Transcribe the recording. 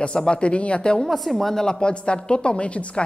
Essa bateria em até uma semana ela pode estar totalmente descarregada.